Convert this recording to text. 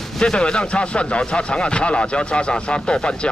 这顿会当炒蒜头、炒葱仔、炒辣椒、炒啥、炒豆瓣酱。